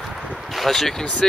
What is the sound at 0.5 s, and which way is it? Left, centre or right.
Speech, centre.